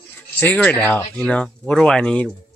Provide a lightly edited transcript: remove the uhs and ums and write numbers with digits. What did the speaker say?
Figure it out, you know, what do I need?